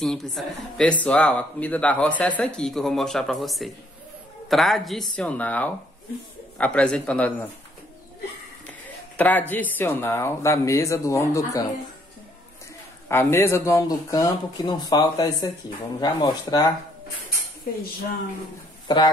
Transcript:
Simples. Pessoal, a comida da roça é essa aqui que eu vou mostrar pra você. Tradicional. Apresente pra nós, não. Tradicional da mesa do homem do campo. A mesa do homem do campo que não falta é isso aqui. Vamos já mostrar. Feijão.